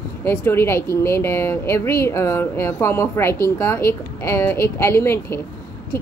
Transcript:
Story writing में, every form of writing का एक एलिमेंट है, ठीक।